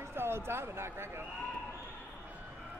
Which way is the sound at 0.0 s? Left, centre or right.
Right.